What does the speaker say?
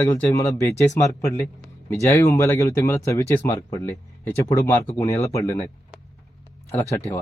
गेलो त्यावेळी मला 42 मार्क पडले. मी ज्यावेळी मुंबईला गेलो त्यावेळी मला 44 मार्क पडले. ह्याच्या पुढे मार्क कोणाला पडले नाहीत, लक्षात ठेवा.